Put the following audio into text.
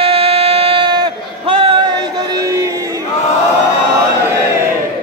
Haidari.